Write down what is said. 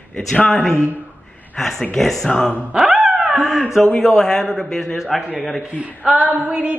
Johnny has to get some. So we gonna handle the business. Actually, I gotta keep. We need